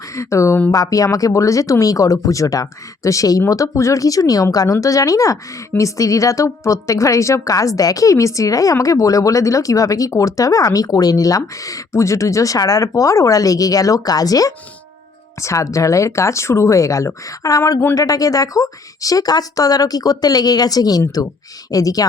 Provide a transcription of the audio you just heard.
তো বাপি আমাকে বললো যে তুমিই করো পুজোটা। তো সেই মতো পুজোর কিছু নিয়মকানুন তো জানি না, মিস্ত্রিরা তো প্রত্যেকবার এইসব কাজ দেখে, মিস্ত্রিরাই আমাকে বলে বলে দিল কীভাবে কী করতে হবে, আমি করে নিলাম। পুজো টুজো সারার পর ওরা লেগে গেল কাজে, ছাদ ঢালাইয়ের কাজ শুরু হয়ে গেল। আর আমার গুন্ডাটাকে দেখো, সে কাজ তদারকি করতে লেগে গেছে কিন্তু এদিকে।